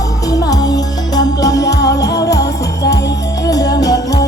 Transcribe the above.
ปีใหม่รำกลองยาวแล้วเราสุขใจรื่นเริงแบบไทย